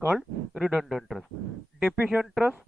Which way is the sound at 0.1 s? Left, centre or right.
Centre.